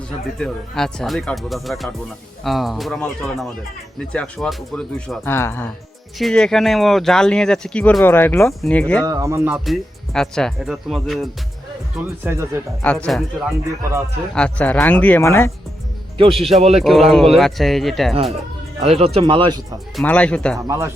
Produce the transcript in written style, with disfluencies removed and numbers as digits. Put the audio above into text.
হাত দিতে হবে। আচ্ছা। আমি কাটবো, তাছাড়া কাটবো না। ও। পোকরা মাল চলে না আমাদের, নিচে 100 হাত, উপরে 200 হাত। হ্যাঁ হ্যাঁ, দেখছি যে এখানে ও জাল নিয়ে যাচ্ছে, কি করবে ওরা এগুলো নিয়ে গিয়ে? এটা আমার নাতি। আচ্ছা। এটা তোমাদের 40 সাইজ আছে এটা। আচ্ছা। নিচে রাং দিয়ে করা আছে। আচ্ছা, রাং দিয়ে মানে? কেউ সীসা বলে, কেউ রাং বলে। আচ্ছা, এই যেটা। হ্যাঁ, আর এটা হচ্ছে মালাই সুতা। মালাই সুতা। হ্যাঁ, মালাই।